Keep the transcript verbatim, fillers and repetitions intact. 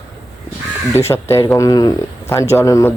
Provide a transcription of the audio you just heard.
দুই সপ্তাহ এরকম জলের মধ্যে।